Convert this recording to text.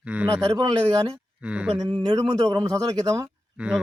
నా తరిపురం లేదు కానీ ఒక నేడు ముందు ఒక 2 సంవత్సరాల క్రితం.